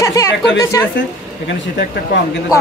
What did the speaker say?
সাথে অ্যাড করতে চান, এখানে সেটা একটা কম, কিন্তু।